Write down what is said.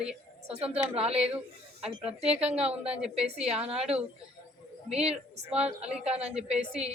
స్వతంత్రం రాలేదు, అది ప్రత్యేకంగా ఉందని చెప్పేసి ఆనాడు మీర్ ఉస్మాన్ అలీ ఖాన్ అని చెప్పేసి.